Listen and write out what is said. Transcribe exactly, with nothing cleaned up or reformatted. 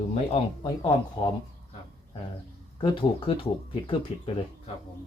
ไม่อ้อมไม่อ้อมค้อม ครับ อ่าคือถูกคือถูกผิดคือผิดไปเลย ครับผม